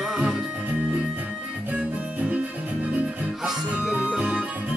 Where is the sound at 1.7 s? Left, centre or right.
Right.